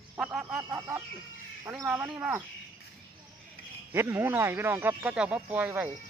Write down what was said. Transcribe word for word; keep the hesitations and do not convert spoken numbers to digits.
ออดออดออดออดออด มานี่มามานี่มา เห็นหมูหน่อยพี่น้องครับก็จะเอามาปล่อยไว้